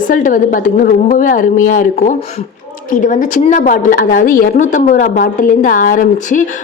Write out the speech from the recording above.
Result வந்து பார்த்திங்கன்னா ரொம்பவே அருமையாக இருக்கும். இது வந்து சின்ன பாட்டில், அதாவது 250 ரூபா பாட்டிலேருந்து ஆரம்பித்து.